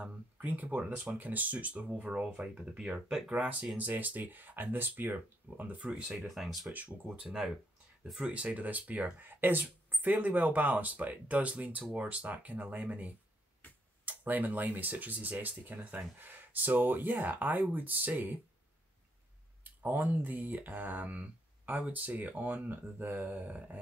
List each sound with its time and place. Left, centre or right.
0.0 s speech: right
2.1 s speech: centre
3.3 s speech: right
6.1 s speech: centre
8.3 s speech: right
19.6 s speech: right